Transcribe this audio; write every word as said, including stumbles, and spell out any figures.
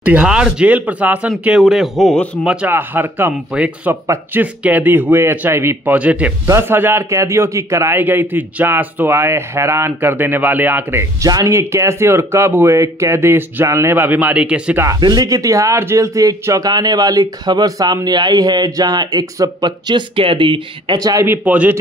Tihar jail प्रशासन के उड़े होश, मचा हड़कंप। एक सौ पच्चीस कैदी हुए H I V positive. दस हजार कैदियों की कराई गई थी जांच तो आए हैरान कर देने वाले आंकड़े। जानिए कैसे और कब हुए कैदी इस जानलेवा बीमारी के शिकार। दिल्ली की तिहाड़ जेल से एक चौंकाने वाली खबर सामने आई है, जहां एक सौ पच्चीस कैदी H I V positive.